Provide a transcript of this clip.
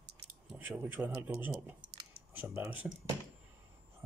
Not sure which way that goes up. That's embarrassing.